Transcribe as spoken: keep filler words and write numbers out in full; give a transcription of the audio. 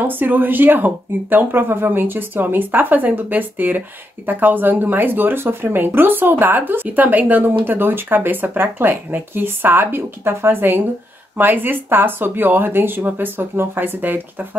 Um cirurgião. Então, provavelmente, esse homem está fazendo besteira e está causando mais dor e sofrimento para os soldados e também dando muita dor de cabeça para Claire, né? Que sabe o que está fazendo, mas está sob ordens de uma pessoa que não faz ideia do que está fazendo.